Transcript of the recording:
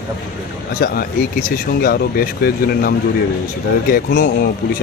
Appropriate হবে। আচ্ছা, এই কেসের সঙ্গে আরও বেশ কয়েকজনের নাম জড়িয়ে রয়েছে, তাদেরকে এখনও পুলিশ।